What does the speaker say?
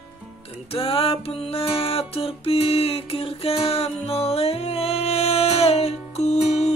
Dan tak pernah terpikirkan olehku.